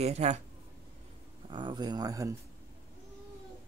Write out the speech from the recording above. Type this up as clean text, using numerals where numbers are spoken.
Ha. Đó, về ngoại hình.